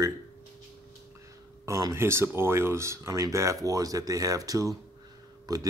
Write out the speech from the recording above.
Hyssop oils, I mean bath oils that they have too. But